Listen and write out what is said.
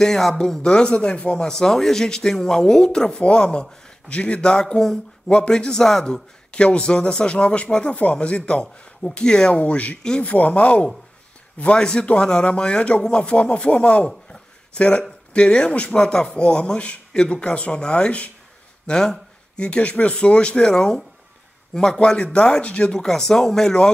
Tem a abundância da informação e a gente tem uma outra forma de lidar com o aprendizado, que é usando essas novas plataformas. Então, o que é hoje informal vai se tornar amanhã de alguma forma formal. Teremos plataformas educacionais, né, em que as pessoas terão uma qualidade de educação melhor.